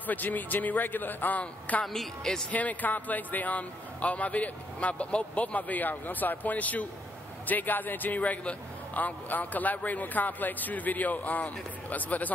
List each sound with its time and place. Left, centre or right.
0.0 s a man's voice: left
1.9 s a woman's voice: centre
2.5 s a man's voice: left